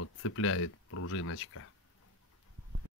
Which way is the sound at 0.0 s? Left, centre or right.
Left.